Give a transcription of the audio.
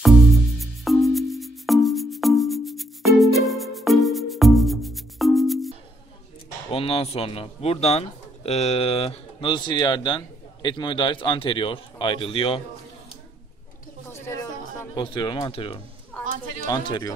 Ondan sonra buradan nazosilierden etmoidalis anterior ayrılıyor. Posterior mu anterior mu? Anterior.